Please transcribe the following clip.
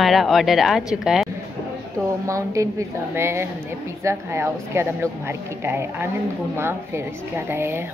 हमारा ऑर्डर आ चुका है। तो माउंटेन पिज़्ज़ा में हमने पिज़्ज़ा खाया, उसके बाद हम लोग मार्केट आए, आनंद घूमा, फिर इसके बाद आए।